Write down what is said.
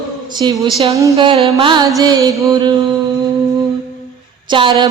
शिवशंकर माझे गुरु. चार.